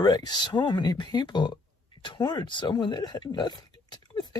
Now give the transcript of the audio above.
Direct so many people towards someone that had nothing to do with it.